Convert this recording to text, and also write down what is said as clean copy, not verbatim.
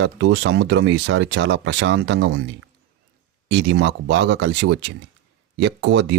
సముద్రం ఈసారి చాలా ప్రశాంతంగా ఉంది. ఇది మాకు బాగా కలిసి వచ్చింది. ఎక్కువ.